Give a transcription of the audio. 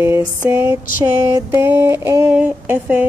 S, H, D, E, F.